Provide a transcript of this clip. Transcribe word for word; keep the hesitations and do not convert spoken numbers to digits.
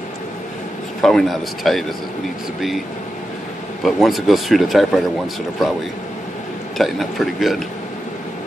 It's probably not as tight as it needs to be, but once it goes through the typewriter once, it'll probably tighten up pretty good.